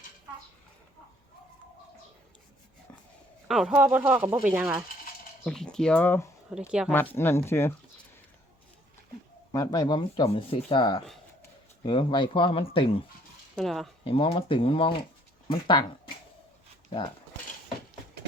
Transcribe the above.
เอ้าท่อบ่ท่อก็บ่เป็นหยังล่ะ บ่เกี่ยว บ่ได้เกี่ยวค่ะ มัดนั่นคือ มัดไว้ว่ามันจมซื่อจ้า เออไว้พอมันตึง นั่นเหรอ ให้มองมันตึงมันมองมันตั้งจ้า